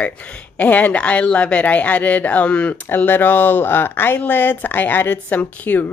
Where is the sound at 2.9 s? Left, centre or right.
Left.